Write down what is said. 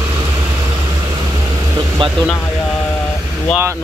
Truk batuna aya dua.